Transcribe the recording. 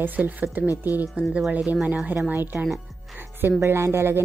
സുൽഫത്തും എത്തിയിരിക്കുന്നത് വളരെ മനോഹരമായിട്ടാണ്. Simple and elegant.